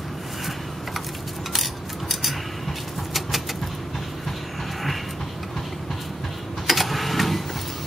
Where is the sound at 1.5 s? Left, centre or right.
Centre.